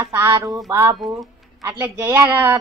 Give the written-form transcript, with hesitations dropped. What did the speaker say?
Sir బాబు అట్లే జయ.